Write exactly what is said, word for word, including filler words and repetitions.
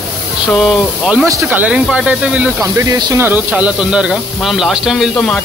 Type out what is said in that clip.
So almost colouring part అయితే వీళ్ళు complete చేస్తున్నారు చాలా తొందరగా. మనం లాస్ట్ టైం వీళ్ళతో మాట్లాడి.